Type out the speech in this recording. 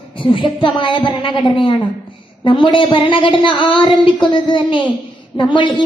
സുശക്തമായ ഭരണഘടനയാണ്. നമ്മുടെ ഭരണഘടന ആരംഭിക്കുന്നത് തന്നെ നമ്മൾ ഈ